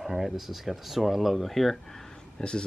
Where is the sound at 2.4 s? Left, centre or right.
Left.